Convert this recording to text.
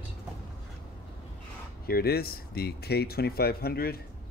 Here it is, the K2500.